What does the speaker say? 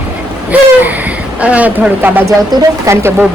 થોડુંક આ બાજુ આવતું રહે, કારણ કે બહુ.